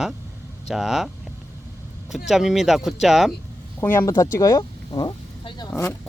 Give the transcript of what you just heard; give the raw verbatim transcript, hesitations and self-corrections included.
자, 굿잠입니다. 굿잠. 콩이 한 번 더 찍어요? 어? 어?